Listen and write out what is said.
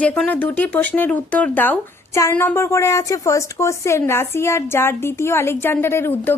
যে কোনো দুটি প্রশ্নের উত্তর দাও। 4 নম্বর করে আছে ফার্স্ট কোশ্চেন, রাশিয়ার জার দ্বিতীয় আলেকজান্ডারের উদ্যোগ।